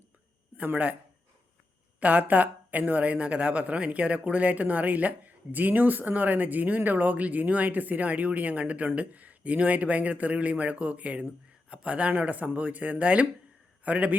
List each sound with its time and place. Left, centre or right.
0.5 s speech: right
2.0 s speech: right